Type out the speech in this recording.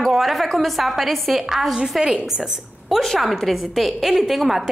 Agora vai começar a aparecer as diferenças. O Xiaomi 13T, ele tem uma